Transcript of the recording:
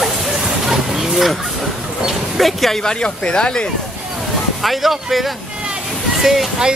¿Ves que hay varios pedales? Hay dos pedales. Sí, hay.